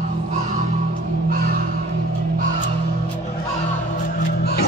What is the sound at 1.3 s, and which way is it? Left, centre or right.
Crow, right.